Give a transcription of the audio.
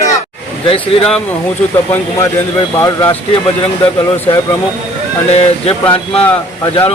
જય શ્રી રામ. હું છું તપન કુમાર જયંતભાઈ બાળ, રાષ્ટ્રીય બજરંગ દળ કલોલ શહેર પ્રમુખ અને જે પ્રાંતમાં હજારો.